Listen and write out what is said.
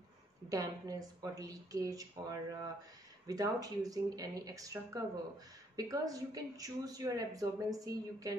dampness or leakage or without using any extra cover, because you can choose your absorbency.